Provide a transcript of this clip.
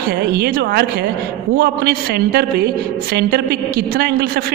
है, ये जो आर्क है वो अपने सेंटर पे कितना एंगल।